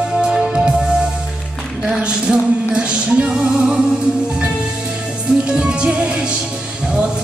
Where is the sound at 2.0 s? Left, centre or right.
Centre.